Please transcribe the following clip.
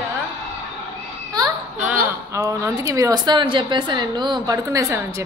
అవును, అందుకే మీరు వస్తారని చెప్పేసి నేను పడుకునేసానని చెప్పి.